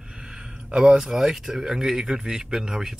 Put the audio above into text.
Aber es reicht, angeekelt wie ich bin, habe ich jetzt.